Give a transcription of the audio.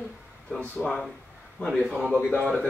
Então suave. Mano, eu ia falar um bagulho da hora até.